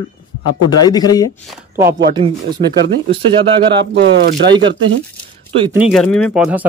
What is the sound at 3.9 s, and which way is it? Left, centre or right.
Speech, right.